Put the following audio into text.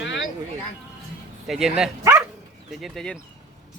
ใจเย็นนะ ใจเย็นใจเย็น